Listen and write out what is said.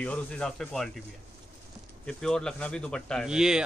और उस हिसाब से क्वालिटी भी है। ये प्योर लखनवी दुपट्टा है। ये।